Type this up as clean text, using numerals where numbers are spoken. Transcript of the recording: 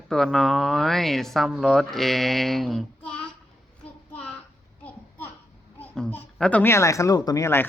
ตัวน้อยซ่อมรถเอง แล้วตรงนี้อะไรคะลูกตรงนี้อะไร